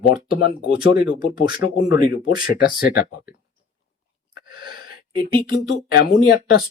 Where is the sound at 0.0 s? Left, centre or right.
Left.